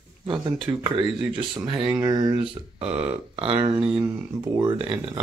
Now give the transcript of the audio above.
Nothing too crazy, just some hangers, ironing board, and an